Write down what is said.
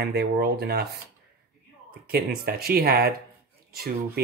They were old enough, the kittens that she had, to be